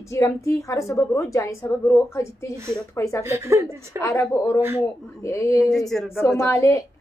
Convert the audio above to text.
Jijjiiramtii hara saba biroo jaanii saba biroo ka jittee jijjiirattu kan isaa filattu Araba, Oromoo, Jijjiirra. Somaalee.